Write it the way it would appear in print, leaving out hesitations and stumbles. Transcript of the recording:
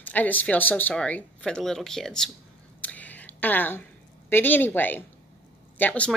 I just feel so sorry for the little kids. But anyway, that was my